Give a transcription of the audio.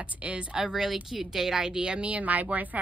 Is a really cute date idea. Me and my boyfriend